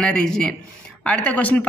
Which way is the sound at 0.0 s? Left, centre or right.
Centre.